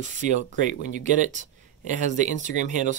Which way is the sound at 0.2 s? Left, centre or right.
Centre.